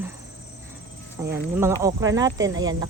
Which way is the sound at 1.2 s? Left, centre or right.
Centre.